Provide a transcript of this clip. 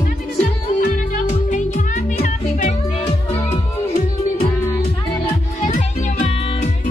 Sabi ko daw po, para daw po sa inyo. Happy, happy birthday po. Para daw po yan sa inyo, ma'am.